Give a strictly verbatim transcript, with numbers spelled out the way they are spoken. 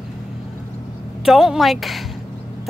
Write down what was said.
Don't like